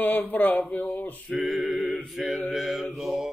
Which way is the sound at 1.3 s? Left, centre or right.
Centre.